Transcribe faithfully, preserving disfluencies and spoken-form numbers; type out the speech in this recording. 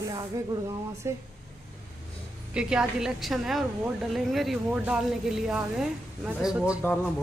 आ गए गुड़गांव से, क्योंकि आज इलेक्शन है और वोट डालेंगे और ये वोट डालने के लिए आ गए। मैं तो वोट डालना।